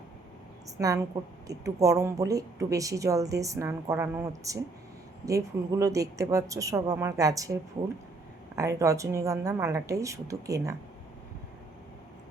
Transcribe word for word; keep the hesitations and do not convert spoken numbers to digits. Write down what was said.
স্নান করতে একটু গরম বলে একটু বেশি জল দিয়ে স্নান করানো হচ্ছে। যেই ফুলগুলো দেখতে পাচ্ছ সব আমার গাছের ফুল, আর রজনীগন্ধা মালাটাই শুধু কেনা।